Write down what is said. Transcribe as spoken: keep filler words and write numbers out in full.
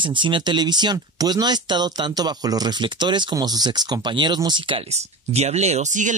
En cine televisión, pues no ha estado tanto bajo los reflectores como sus excompañeros musicales. Diablero sigue.